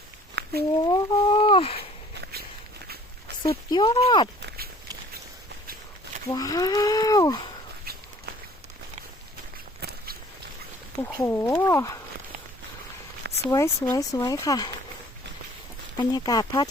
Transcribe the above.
โอ้ สุดยอด ว้าว โอ้โห สวยสวยสวยค่ะ บรรยากาศพระ